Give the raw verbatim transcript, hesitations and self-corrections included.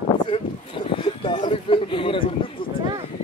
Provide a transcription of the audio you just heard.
నాలుగు.